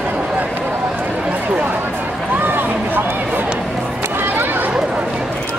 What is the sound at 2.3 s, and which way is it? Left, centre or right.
Run, right.